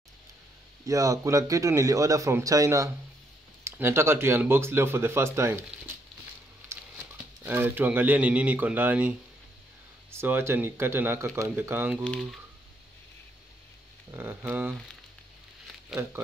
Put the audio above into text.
Yeah, kuna kitu nili order from China. Nataka tu unbox leo for the first time. Tuangalie ni nini iko ndani. So acha nikate na aka kaembe kangu. Aha.